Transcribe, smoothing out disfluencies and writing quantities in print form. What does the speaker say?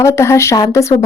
ಶಾಂತ.